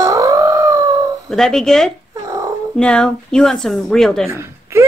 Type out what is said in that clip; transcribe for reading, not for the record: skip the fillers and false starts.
Would that be good? No, you want some real dinner.